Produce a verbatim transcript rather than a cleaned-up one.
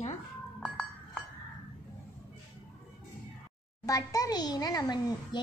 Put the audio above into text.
Butter இல்லைன்னா நம்ம.